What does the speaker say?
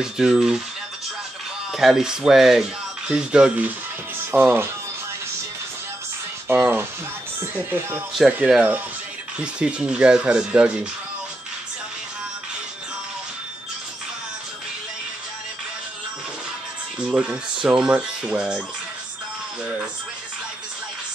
Do Cali Swag, his Dougie. Check it out. He's teaching you guys how to Dougie. Looking so much swag. There.